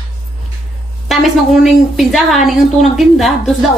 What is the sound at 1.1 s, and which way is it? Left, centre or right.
A woman's voice, centre.